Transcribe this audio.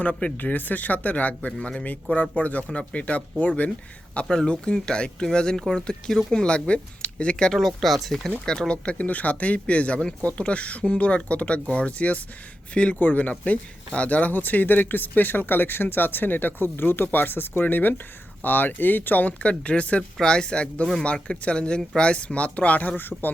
আপনি ড্রেসের সাথে রাখবেন, মানে মেক করার পর যখন আপনি এটা পরবেন, আপনার লুকিংটা একটু ইমাজিন করেন তো কীরকম লাগবে। এই যে ক্যাটালগটা আছে এখানে, ক্যাটালগটা কিন্তু সাথেই পেয়ে যাবেন। কতটা সুন্দর আর কতটা গর্জিয়াস ফিল করবেন আপনি। যারা হচ্ছে ঈদের একটু স্পেশাল কালেকশন চাচ্ছেন, এটা খুব দ্রুত পারচেস করে নেবেন। আর এই চমৎকার ড্রেসের প্রাইস একদমই market challenging price, মাত্র 1850।